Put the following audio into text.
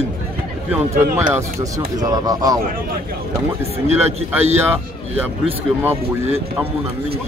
Et puis entraînement ya association ezalaka awa. Yango esengelaki aya ya brusquement boye amona mingi.